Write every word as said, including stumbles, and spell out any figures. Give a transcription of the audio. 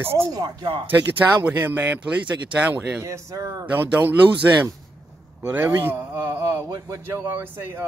Oh my God. Take your time with him, man. Please take your time with him. Yes, sir. Don't don't lose him. Whatever you. Uh, uh, uh, what what Joe always say? Uh,